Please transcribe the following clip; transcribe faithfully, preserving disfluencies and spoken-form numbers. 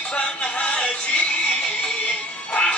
Bang Haji.